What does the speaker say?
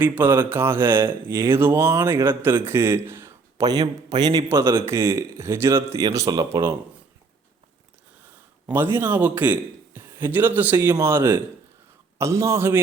பிடிப்பதற்காக ஏதுவான இடத்திற்கு பயணிப்பதற்கு ஹிஜ்ரத் என்று சொல்லப்படும். மதீனாவுக்கு ஹிஜ்ரத் செய்யுமாறு அல்லாஹுவின்